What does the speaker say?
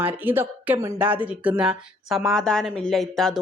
ഇതൊക്കെ മിണ്ടാതിരിക്കുന്ന സമാധാനമില്ല ഇത്ത.